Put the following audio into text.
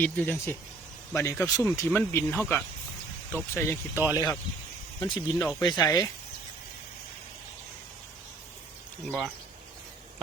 ติดอยู่จังซี่ บัดนี้กับซุ่มที่มันบินเฮาก็ ตบใส่จังซี่ต่อเลยครับ มันสิบินออกไปไส เห็นบ่?